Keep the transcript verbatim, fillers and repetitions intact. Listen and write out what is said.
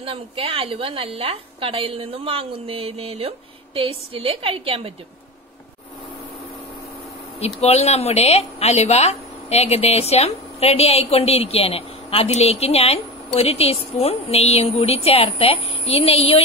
നമുക്ക് അലുവ നല്ല കടയിൽ നിന്നും വാങ്ങുന്നതിനും ടേസ്റ്റിൽ കഴിക്കാൻ പറ്റും. ഇപ്പോൾ നമ്മുടെ അലുവ ഏകദേശം റെഡി ആയിക്കൊണ്ടിരിക്കുകയാണ്. അതിലേക്ക് ഞാൻ ഒരു ടീസ്പൂൺ നെയ്യും കൂടി ചേർത്ത് ഈ നെയ്യ്.